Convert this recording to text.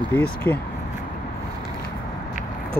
Диски.